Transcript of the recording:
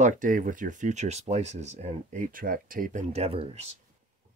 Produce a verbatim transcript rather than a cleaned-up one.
Luck, Dave, with your future splices and eight-track tape endeavors.